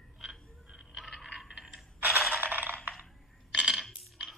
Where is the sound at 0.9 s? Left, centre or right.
Centre.